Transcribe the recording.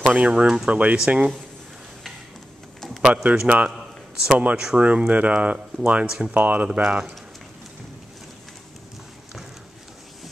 Plenty of room for lacing, but there's not so much room that lines can fall out of the back.